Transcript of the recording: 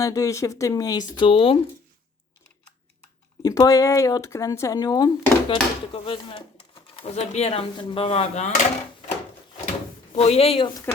Znajduje się w tym miejscu. I po jej odkręceniu, czekajcie, tylko wezmę, pozabieram ten bałagan. Po jej odkręceniu.